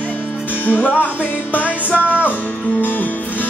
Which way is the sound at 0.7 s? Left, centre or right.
Left.